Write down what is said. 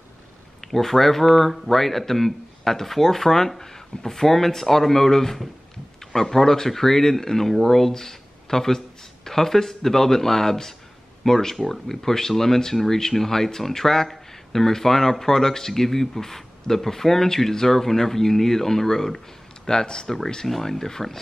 We're forever right at the forefront of performance automotive. Our products are created in the world's toughest development labs, motorsport. We push the limits and reach new heights on track, then refine our products to give you the performance you deserve whenever you need it on the road. That's the Racingline difference.